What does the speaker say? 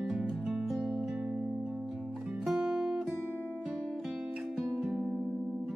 (no speech)